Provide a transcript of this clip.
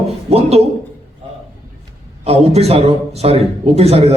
ಒಂದು ಉಪ್ಪಿ ಸಾರು, ಸಾರಿ, ಉಪ್ಪಿ ಸಾರ್.